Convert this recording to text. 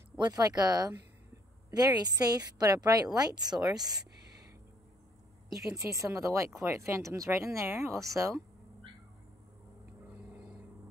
With like a very safe but a bright light source. You can see some of the white chlorite phantoms right in there also.